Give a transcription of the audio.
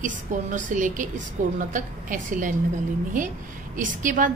इस कॉर्नर से लेके इस कॉर्नर तक ऐसी लाइन लगा लेनी है। इसके बाद।